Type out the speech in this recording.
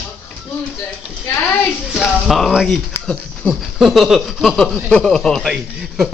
Wat goed, hè. Kijk dan. Oh, Maggie. Oh, Maggie.